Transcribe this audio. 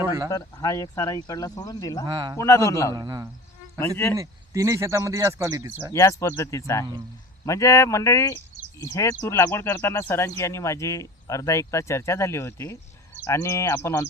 सोडला. नंतर हा एक सारा इकडला सोडून दिला, पुन्हा दोन लावले. हा. असे तिन्ही शेतामध्ये याच क्वालिटीचा आहे. याच पद्धतीचा आहे. म्हणजे मंडळी, हे तूर लागवड करताना सरांची आणि माझी अर्धा एक तास चर्चा झाली होती आणि आपण.